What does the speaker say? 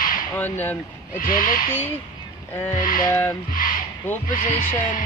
On agility and ball possession.